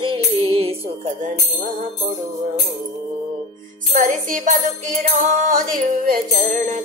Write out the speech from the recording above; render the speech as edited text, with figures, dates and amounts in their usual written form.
ಸುಖದ ನಿವಹ ಕೊಡುವವು. ಸ್ಮರಿಸಿ ಬದುಕಿರೋ ದಿವ್ಯ ಚರಣ.